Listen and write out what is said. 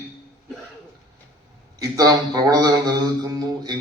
ഇത്തരം പ്രവണതകൾ നിലനിൽക്കുന്നു.